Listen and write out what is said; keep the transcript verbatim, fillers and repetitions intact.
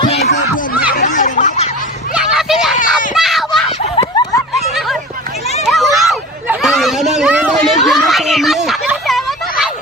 เพื่อนช่วยเพื่อนมัดก็ได้นะครับ อยากจะที่อยากทำหน้าวะ นั่งแล้วนั่งแล้วนั่งแล้วกินน้ำตาลเลย